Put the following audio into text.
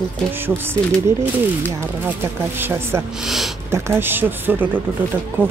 Kosho selelele yara takashasa takasho sorororo.